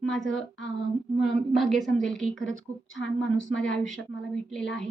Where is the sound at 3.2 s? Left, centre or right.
Left.